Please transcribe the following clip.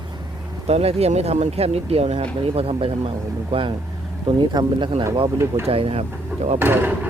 ตอนแรกที่ยังไม่ทำมันแคบนิดเดียวนะครับตอนนี้พอทำไปทำมาโอ้โหมันกว้าง ตรงนี้ทำเป็นลักษณะว่าวเป็นรูปหัวใจนะครับจะอ้อมรอบ